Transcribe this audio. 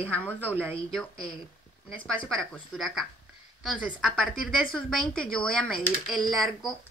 Dejamos dobladillo, un espacio para costura acá. Entonces, a partir de esos 20 yo voy a medir el largo.